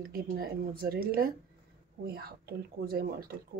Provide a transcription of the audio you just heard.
الجبنة الموتزاريلا، وهحط لكم زي ما قلت لكم.